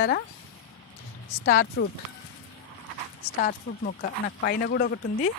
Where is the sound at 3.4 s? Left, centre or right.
Left.